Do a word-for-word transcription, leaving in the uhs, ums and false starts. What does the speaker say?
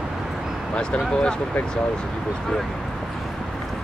Va a estar un poco descompensado los equipos, tío.